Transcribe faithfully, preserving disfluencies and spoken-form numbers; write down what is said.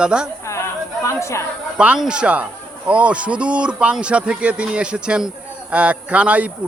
দাদা? পাংশা। পাংশা। ও, সুদূর পাংশা থেকে তিনি এসেছেন আহ, কানাইপুর।